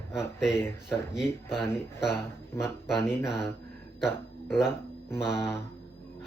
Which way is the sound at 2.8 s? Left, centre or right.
Centre.